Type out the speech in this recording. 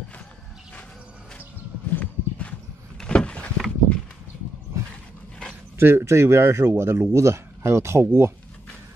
这边是我的炉子，还有套锅。